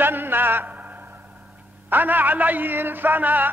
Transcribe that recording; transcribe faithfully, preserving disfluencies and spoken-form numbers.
جنة، أنا علي الفنا.